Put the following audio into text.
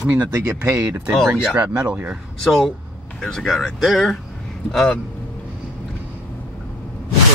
Mean that they get paid if they bring scrap metal here. So there's a guy right there. So